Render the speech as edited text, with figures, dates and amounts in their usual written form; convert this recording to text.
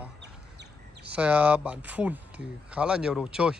Xe bản full thì khá là nhiều đồ chơi.